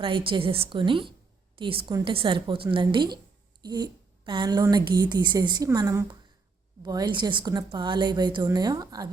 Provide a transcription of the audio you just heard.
Fry చేసేసుకొని తీసుకుంటే సరిపోతుందండి. ఈ ప్యాన్లో ఉన్న గీ తీసేసి మనం బాయిల్ చేసుకున్న పాలు ఏవైతే ఉన్నాయో అవి.